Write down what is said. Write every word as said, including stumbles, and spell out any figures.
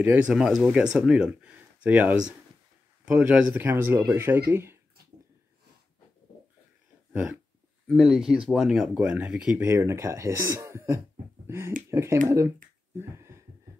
Video, so I might as well get something new done. So yeah, I was apologise if the camera's a little bit shaky. Uh, Millie keeps winding up Gwen if you keep hearing a cat hiss. Okay, madam.